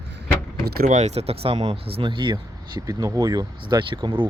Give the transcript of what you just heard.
Відкривається так само з ноги чи під ногою з датчиком руху.